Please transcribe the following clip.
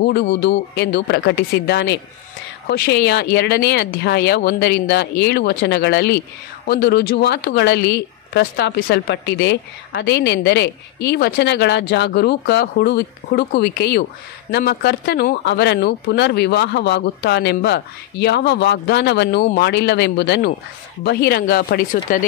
ಗೂಡುವುದು ಎಂದು ಪ್ರಕಟಿಸಿದ್ದಾನೆ. ಹೋಶೇಯ 2ನೇ ಅಧ್ಯಾಯ 1-7 ವಚನಗಳಲ್ಲಿ ಒಂದು ರುಜುವಾತುಗಳಲ್ಲಿ ಪ್ರಸ್ತಾಪಿಸಲ್ಪಟ್ಟಿದೆ. ಅದೇನೆಂದರೆ, ಈ ವಚನಗಳ ಜಾಗರೂಕ ಹುಡುಕುವಿಕೆಯು ನಮ್ಮ ಕರ್ತನು ಅವರನ್ನು ಪುನರ್ವಿವಾಹವಾಗುತ್ತಾನೆಂಬ ಯಾವ ವಾಗ್ದಾನವನ್ನು ಮಾಡಿಲ್ಲವೆಂಬುದನ್ನು ಬಹಿರಂಗಪಡಿಸುತ್ತದೆ.